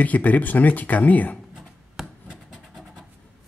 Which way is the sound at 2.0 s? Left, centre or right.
Centre.